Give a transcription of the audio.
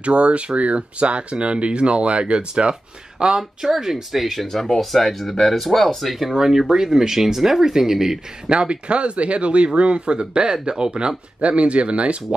Drawers for your socks and undies and all that good stuff. Charging stations on both sides of the bed as well, so you can run your breathing machines and everything you need. Now, because they had to leave room for the bed to open up, that means you have a nice